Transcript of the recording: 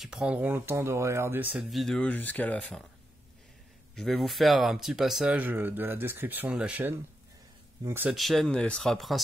Qui prendront le temps de regarder cette vidéo jusqu'à la fin. Je vais vous faire un petit passage de la description de la chaîne. Donc cette chaîne elle sera principalement